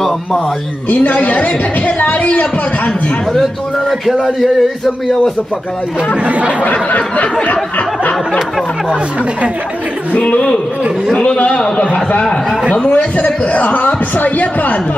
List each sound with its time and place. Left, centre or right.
0.8 s a woman's voice: left
4.0 s speech: centre
6.2 s speech: right
6.6 s speech: left
11.3 s a woman's voice: left